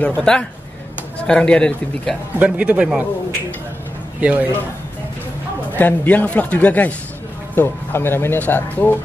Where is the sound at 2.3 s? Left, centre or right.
Centre.